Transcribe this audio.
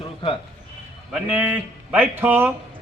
शुरू कर। ಬನ್ನಿ, बैठो.